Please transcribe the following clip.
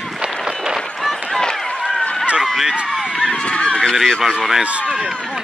Touro bonito, da Gandaria de Vaz Lourenço.